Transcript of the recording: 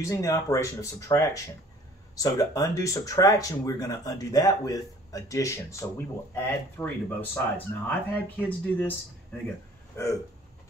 Using the operation of subtraction. So to undo subtraction, we're going to undo that with addition. So we will add 3 to both sides. Now, I've had kids do this, and they go, oh,